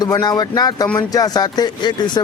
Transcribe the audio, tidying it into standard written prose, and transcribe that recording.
બનાવટના તમંચા સાથે એક ઇસમ.